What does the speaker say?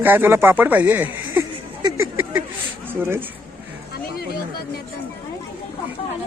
काय तुला पापड पाहिजे सूरज? आम्ही व्हिडिओ बघण्यात.